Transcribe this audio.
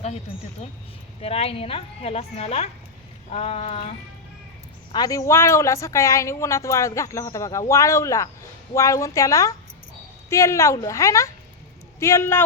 इथून तिथून. तर आईने ना ह्या लसणाला आधी वाळवला. सकाळी आईने उन्हात वाळत घातला होता बघा, वाळवला. वाळवून त्याला तेल लावलं आहे ना, तेल.